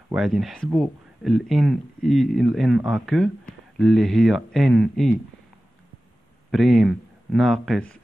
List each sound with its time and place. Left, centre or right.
0.1 s speech: centre
6.5 s speech: centre